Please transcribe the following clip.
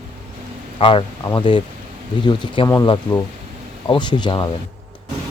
আর আমাদের ভিডিওটি কেমন লাগলো অবশ্যই জানাবেন।